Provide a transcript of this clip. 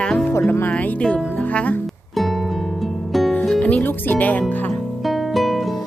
น้ำผลไม้ดื่มนะคะ อันนี้ลูกสีแดงค่ะ